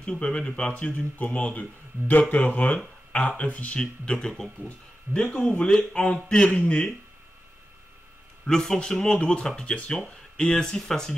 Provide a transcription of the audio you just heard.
Qui vous permet de partir d'une commande Docker Run à un fichier Docker Compose. Dès que vous voulez entériner le fonctionnement de votre application et ainsi faciliter